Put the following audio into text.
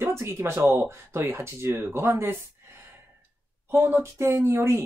では次行きましょう。問い85番です。法の規定により、